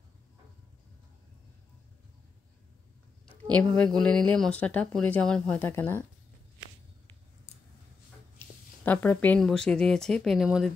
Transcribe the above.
এভাবে গুলে নিলে মশলাটা পুড়ে যাওয়ার ভয় থাকে না। তারপরে পেন বসিয়ে দিয়েছি, পেনের মধ্যে।